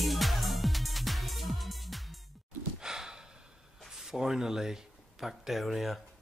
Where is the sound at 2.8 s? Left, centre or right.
Centre.